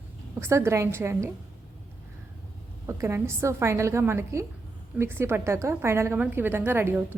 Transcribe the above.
ఒకసారి గ్రైండ్ చేయండి. ఓకేనండి. సో ఫైనల్గా మనకి మిక్సీ పట్టాక ఫైనల్గా మనకి ఈ విధంగా రెడీ అవుతుంది.